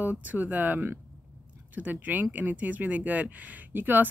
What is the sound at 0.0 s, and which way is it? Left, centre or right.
Speech, right.